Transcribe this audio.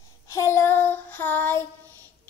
Hello, hi.